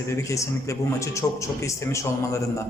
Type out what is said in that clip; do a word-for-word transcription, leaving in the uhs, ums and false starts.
Sebebi kesinlikle bu maçı çok çok istemiş olmalarından.